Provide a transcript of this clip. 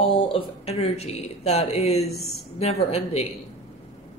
Of energy that is never ending.